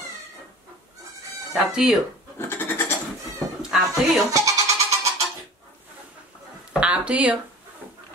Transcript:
It's up to you. Up to you. Up to you.